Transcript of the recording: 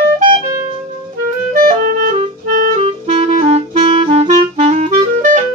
(no speech)